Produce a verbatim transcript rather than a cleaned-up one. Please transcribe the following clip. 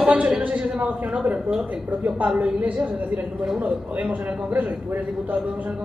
Juancho, yo no sé si es demagogia o no, pero el, pro- el propio Pablo Iglesias, es decir, el número uno de Podemos en el Congreso, y tú eres diputado de Podemos en el Congreso,